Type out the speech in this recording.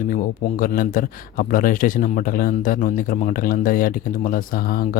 तुम्ही ओपन केल्यानंतर आपला रजिस्ट्रेशन नंबर टाकल्यानंतर, नोंदणी क्रमांक टाकल्यानंतर या ठिकाणी तुम्हाला 6 अंकाचा.